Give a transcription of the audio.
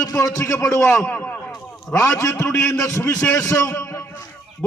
ரட்சிக்கப்படுவான். ராஜ்யத்தினுடைய இந்த சுவிசேஷம்.